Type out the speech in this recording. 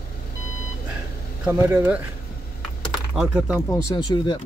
Kamera ve arka tampon sensörü de yapmış.